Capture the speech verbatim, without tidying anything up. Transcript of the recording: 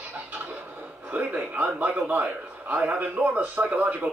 Good evening, I'm Michael Myers. I have enormous psychological